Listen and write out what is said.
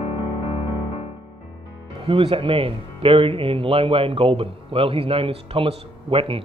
Who is that man buried in Laneway in Goulburn? Well, his name is Thomas Whetton.